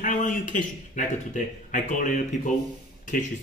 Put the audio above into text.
Taiwan you catch like today, I go there, people catch.